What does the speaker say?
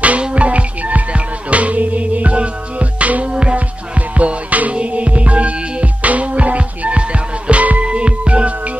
Better be kicking down the door. 1, 2, coming for you. 3, 4, better be kicking down the door. 1.